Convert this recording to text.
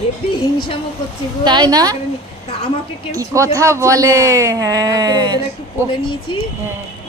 হেব্বি হিংসামো করছে গো। তাই না? আমাকে কেউ কি কথা বলে, হ্যাঁ। ওদের একটু কোলে নিয়েছি। হ্যাঁ।